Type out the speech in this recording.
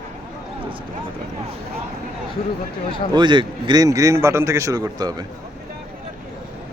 শুরু করতে হবে। ওই যে green green button থেকে শুরু করতে হবে।